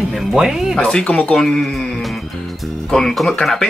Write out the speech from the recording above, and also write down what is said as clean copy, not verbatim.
Me muero. Así como con canapé.